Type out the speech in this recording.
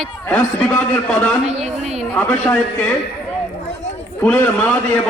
S বিভাগের প্রধান হাফেজ সাহেবকে ফুলের মালা দিয়ে।